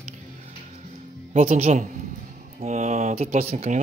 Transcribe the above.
Элтон Джон. Вот эта пластинка мне.